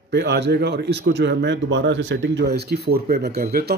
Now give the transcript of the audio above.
पे आ जाएगा और इसको जो है मैं दोबारा से सेटिंग जो है इसकी 4 पे मैं कर देता हूँ।